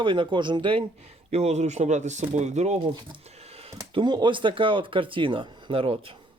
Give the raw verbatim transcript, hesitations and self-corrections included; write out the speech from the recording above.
На кожен день, його зручно брати з собою в дорогу. Тому ось така от картина, народ.